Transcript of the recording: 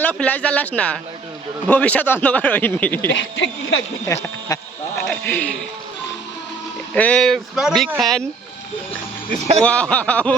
Flash জ্বালাস না, ভবিষ্যৎ অন্ধকার হয়নি। এ big fan, wow.